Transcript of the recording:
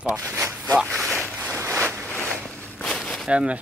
Fuck. Fuck.